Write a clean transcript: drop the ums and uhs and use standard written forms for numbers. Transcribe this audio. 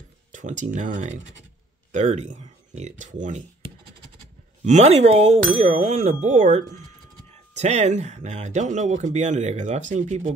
29, 30. Needed 20. Money roll. We are on the board. 10. Now, I don't know what can be under there because I've seen people